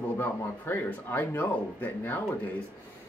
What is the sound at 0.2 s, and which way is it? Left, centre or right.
Speech, left.